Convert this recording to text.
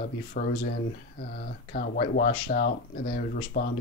be frozen, kind of whitewashed out, and then it would respond.